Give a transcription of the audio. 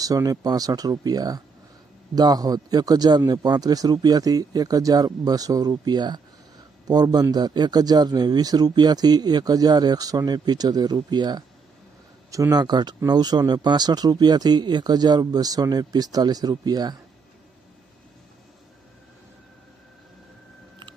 165 રૂપિયા. દાહોદ 1035 રૂપિયાથી 1200 રૂપિયા. પોરબંદર 1020 રૂપિયાથી 1175 રૂપિયા. જુનાગઢ 965 રૂપિયાથી 1245 રૂપિયા.